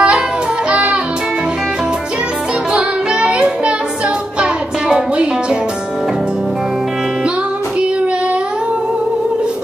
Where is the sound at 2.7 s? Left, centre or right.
Centre.